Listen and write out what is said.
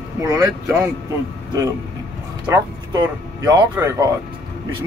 Mul on ette antud traktor ja agregaat, mis